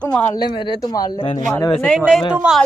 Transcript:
तू मार ले मेरे, तू मार ले। नहीं, मैंने वैसे नहीं, तू मार।